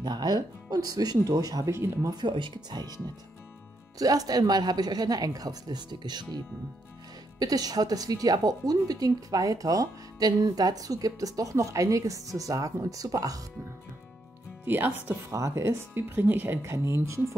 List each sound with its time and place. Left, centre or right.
0.0 s a woman's voice: right
2.0 s speech: right
4.0 s a woman's voice: right
7.3 s a woman's voice: right
14.6 s speech: right
15.3 s speech: right
15.9 s speech: right
16.6 s speech: right